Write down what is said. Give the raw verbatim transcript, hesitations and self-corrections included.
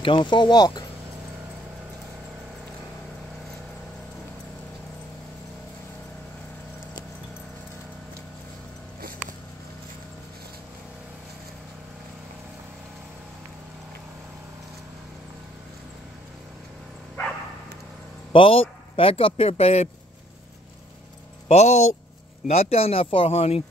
Going for a walk. Bolt, back up here, babe. Bolt, not down that far, honey.